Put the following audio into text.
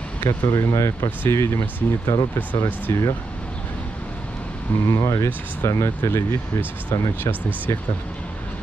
Которые, по всей видимости, не торопятся расти вверх. Ну а весь остальной Тель-Авив, весь остальной частный сектор.